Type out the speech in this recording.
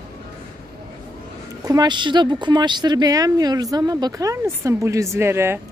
Kumaşçıda bu kumaşları beğenmiyoruz ama bakar mısın bluzlere?